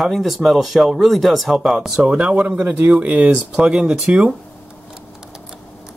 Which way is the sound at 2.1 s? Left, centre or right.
Right.